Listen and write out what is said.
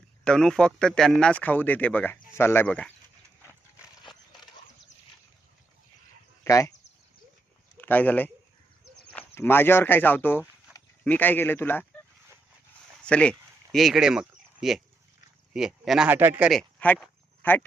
तनू फक्त त्यांनाच खाऊ देते बघा, चाललाय बघा. काय काय झालंय? माझ्यावर काय चावतो? मी काय केलं तुला? चले ये इकडे मग, ये ये, यांना हट हट करे, हट हट.